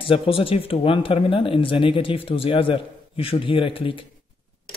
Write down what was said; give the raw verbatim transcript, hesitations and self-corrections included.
The positive to one terminal and the negative to the other. You should hear a click.